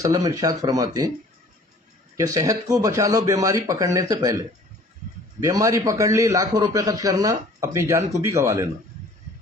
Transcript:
वसल्लम इरशाद फरमाते हैं कि सेहत को बचा लो बीमारी पकड़ने से पहले। बीमारी पकड़ ली, लाखों रुपए खर्च करना, अपनी जान को भी गंवा लेना।